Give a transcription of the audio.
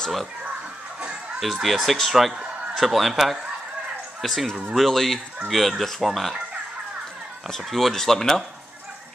It with is the 6 strike triple impact. This seems really good, this format. So if you would, just let me know.